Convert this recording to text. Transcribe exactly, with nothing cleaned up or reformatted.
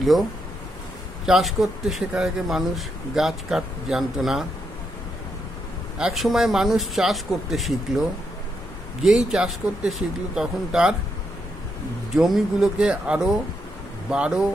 চাষ করতে শেখার আগে মানুষ গাছ কাটতে জানতো না। এক সময় মানুষ চাষ করতে শিখলো। যেই চাষ করতে শিখলো, তখন তার জমিগুলোকে আরও বারো।